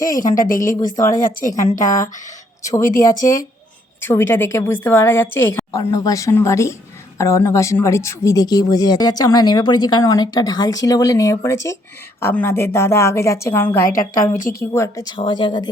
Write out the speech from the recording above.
এখানটা দেখলেই বুঝতে পারা যাচ্ছে, এখানটা ছবি দিয়ে আছে, ছবিটা দেখে বুঝতে পারা যাচ্ছে এখানে অন্নপ্রাশন বাড়ি। আর অন্নপ্রাশন বাড়ির ছবি দেখেই বোঝা যাচ্ছে। আমরা নেমে পড়েছি, কারণ অনেকটা ঢাল ছিল বলে নেমে পড়েছি। আপনাদের দাদা আগে যাচ্ছে, কারণ গাড়িটা একটা আমি বলছি কী গো একটা ছাওয়া জায়গা।